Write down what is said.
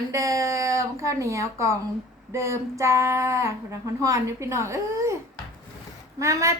เดิมข้าวเหนียวกล่องเดิมจ้าฮ้อนๆอยู่พี่น้องเอ้ย มามา